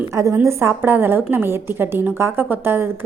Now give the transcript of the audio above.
அது வந்து சாப்பிடாத அளவுக்கு நம்ம ஏற்றி கட்டிடணும். காக்கா கொத்தாததுக்கு.